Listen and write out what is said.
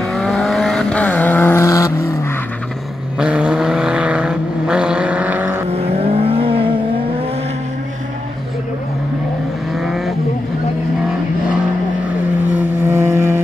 (no speech)